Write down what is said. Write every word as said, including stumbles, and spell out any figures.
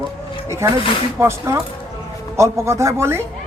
এখানে দুটি প্রশ্ন অল্প কথায় বলি।